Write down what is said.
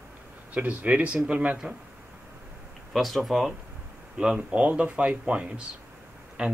So it is very simple method. First of all, learn all the 5 points and